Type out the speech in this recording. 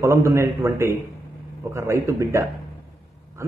పొలం దున్నేటువంటి ఒక రైతు బిడ్డ.